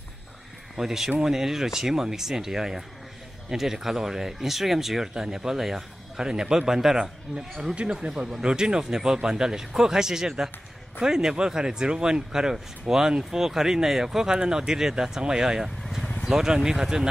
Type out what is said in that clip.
འོ་དེ་གཞུང་ངོས་ནས་ཨེ་འདྲ་རུ་བྱེད་མ་དམིགས་བསལ་འདྲ་ཡ་ཡ། ཨེ་འདྲ་རེ་ཁ་ལོ་རེད། ཨིན་སི་ཊ་གྷ་རམ་ཅིག་ཡོད་རེད་ད་ནེ་པཱལ་ལ་ཡ། ག་རེ་ནེ་པཱལ་བན་ད་ར། Routine of Nepal Banda. Routine of Nepal Banda ལ་ཁོ་ག་ཤེས་ཤེས་རེད་ད། ཁོའི་ནེ་པཱལ་ག་རེ་0 point ག་རེ་14་ག་རེ་ཡིན་ན་ཡ། ཁོ་ག་ལ་ན་འདི་རེད་ད་ཚང་མ་ཡ་ཡ། ལོག་ཌའུན་མི་ག་ཚོད་ན།